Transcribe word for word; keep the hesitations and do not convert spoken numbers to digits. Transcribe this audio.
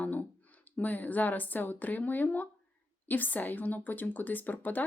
Ми зараз це отримуємо, і все, і воно потім кудись пропадає.